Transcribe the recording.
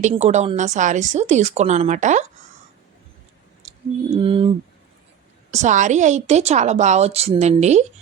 కూడా ఉన్న శారీస్ తీసుకున్నాను అనమాట. శారీ అయితే చాలా బాగా వచ్చిందండి.